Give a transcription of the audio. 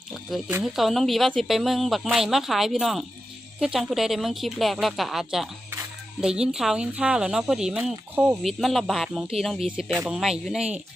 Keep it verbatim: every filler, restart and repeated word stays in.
ก็เกิดขึ้นคือเก่าน้องบีว่าสิไปเมืองบักไม้มาขายพี่น้อง คือจังผู้ใดได้เมืองคลิปแรกแล้วก็อาจจะ ได้ยินข่าวยินข่าวแล้วเนาะพอดีมันโควิดมันระบาดหมองที่น้องบีสิไปเอาบักไม้อยู่ใน